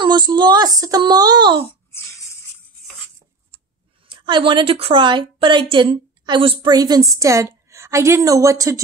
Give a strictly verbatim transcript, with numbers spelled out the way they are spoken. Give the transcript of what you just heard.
Was lost at the mall. I wanted to cry, but I didn't. I was brave instead. I didn't know what to do.